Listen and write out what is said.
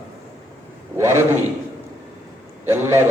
ವರದಿ ಎಲ್ಲ.